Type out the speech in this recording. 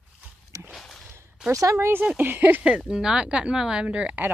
For some reason, it has not gotten my lavender at